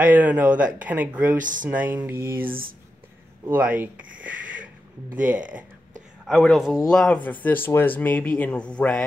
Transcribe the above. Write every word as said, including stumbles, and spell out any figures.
I don't know, that kind of gross nineties, like, bleh. I would have loved if this was maybe in red.